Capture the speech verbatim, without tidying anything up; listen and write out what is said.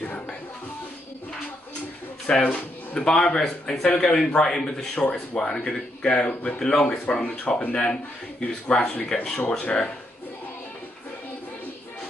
Do that bit. So the barbers, instead of going right in with the shortest one, I'm going to go with the longest one on the top, and then you just gradually get shorter.